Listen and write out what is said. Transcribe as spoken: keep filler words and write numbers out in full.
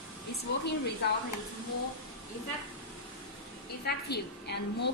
Its working result is more effect effective and more.